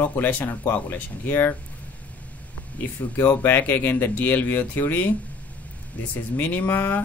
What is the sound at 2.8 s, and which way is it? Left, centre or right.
Speech, left.